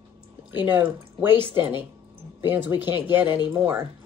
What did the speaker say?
you know, waste any, being we can't get any more.